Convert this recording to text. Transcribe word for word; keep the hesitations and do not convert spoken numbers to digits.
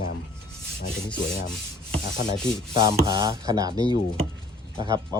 งาม นะตัวนี้สวยงามอ่ะท่านไหนที่ตามหาขนาดนี้อยู่ นะครับเอา